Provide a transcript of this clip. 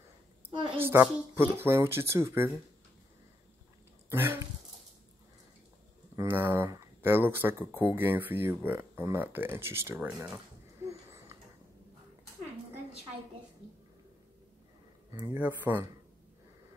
Stop playing with your tooth, baby. No, that looks like a cool game for you, but I'm not that interested right now. I'm gonna try this one. You have fun.